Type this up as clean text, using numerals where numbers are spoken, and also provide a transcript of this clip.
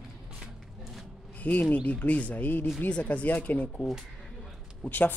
Hii ni degreaser. Hii degreaser kazi yake ni uchafu.